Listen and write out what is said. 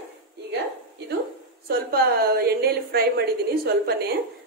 ಈಗ ಇದು ಸ್ವಲ್ಪ ಎಣ್ಣೆಯಲ್ಲಿ ಫ್ರೈ ಮಾಡಿದ್ದೀನಿ, ಸ್ವಲ್ಪನೇ.